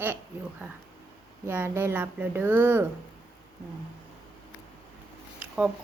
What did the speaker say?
แอะอยู่ค่ะ ยายได้รับแล้วเด้อ ขอบ